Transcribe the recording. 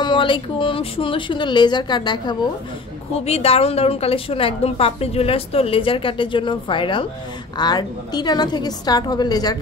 আসসালামু আলাইকুম। সুন্দর সুন্দর লেজার কাট দেখাবো, খুবই দারুণ দারুণ কালেকশন। একদম পাপড়ি জুয়েলার্স তো লেজার কাটের জন্য ভাইরাল। আর 3 আনা থেকে স্টার্ট হবে লেজার।